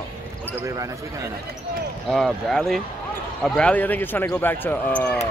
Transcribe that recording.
Will they be around next weekend or not? Bradley? Bradley, I think he's trying to go back to.